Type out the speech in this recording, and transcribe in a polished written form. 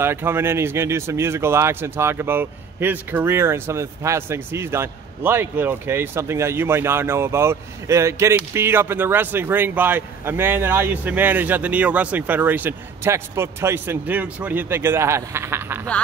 Coming in, he's going to do some musical acts and talk about his career and some of the past things he's done, like Little K, something that you might not know about, getting beat up in the wrestling ring by a man that I used to manage at the Neo Wrestling Federation, textbook Tyson Dux. What do you think of that?